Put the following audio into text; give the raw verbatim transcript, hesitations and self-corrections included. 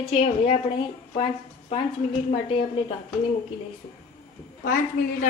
છે. હવે આપણે પાંચ પાંચ મિનિટ માટે આપણે ઢાંકીને મૂકી દઈશું. પાંચ મિનિટ.